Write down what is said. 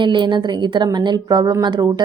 ಏನಾದರೂ ಈ ಥರ ಮನೇಲಿ ಪ್ರಾಬ್ಲಮ್ ಆದರೆ ಊಟ.